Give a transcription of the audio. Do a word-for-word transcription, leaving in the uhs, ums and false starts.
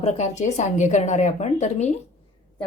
प्रकारचे सांडगे करणार आहे आपण. तर मी त्या.